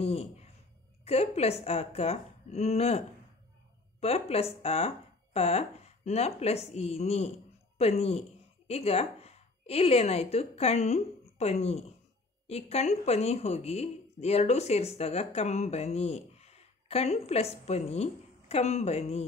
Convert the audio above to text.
ಕ ಪ್ಲಸ್ ಆ ಕ ನ, ಪ ಪ್ಲಸ್ ಆ ಪ, ನ ಪ್ಲಸ್ ಇ ನಿ, ಪನಿ. ಈಗ ಇಲ್ಲೇನಾಯಿತು? ಕಣ್ ಪನಿ. ಈ ಕಣ್ ಪನಿ ಹೋಗಿ ಎರಡೂ ಸೇರಿಸಿದಾಗ ಕಂಬನಿ. ಕಣ್ ಪ್ಲಸ್ ಪನಿ ಕಂಬನಿ.